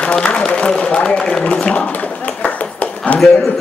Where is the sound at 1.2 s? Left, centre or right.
Centre.